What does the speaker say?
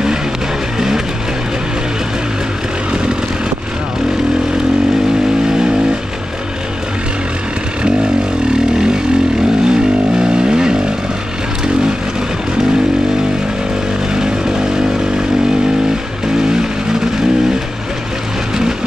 No.